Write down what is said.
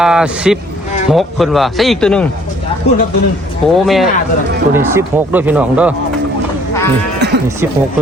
16เพิ่นว่าใส่อีกตัวหนึ่ง พูดครับตัวหนึง โอ้แม่ตัวนี้16ด้วยพี่น้องเด้อ นี่16